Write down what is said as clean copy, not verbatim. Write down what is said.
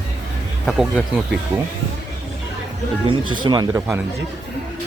닭고기 같은 것도 있고, 여기는 주스 만들어 파는 집.